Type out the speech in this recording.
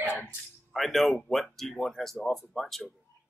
I know what D1 has to offer my children.